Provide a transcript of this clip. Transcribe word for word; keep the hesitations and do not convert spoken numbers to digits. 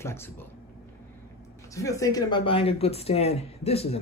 Flexible. So if you're thinking about buying a good stand, this is an